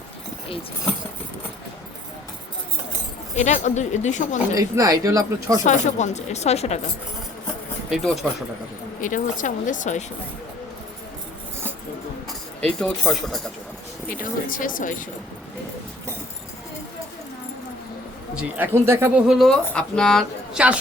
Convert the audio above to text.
এই যে এটা 250। না, এটা হলো আপনার 600 টাকা। 650, 600 টাকা। এইটাও 600 টাকা জোড়া। এটা হচ্ছে আমাদের 600। এইটাও 600 টাকা জোড়া। এটা হচ্ছে 600। জি, এখন দেখাবো হলো আপনার 400।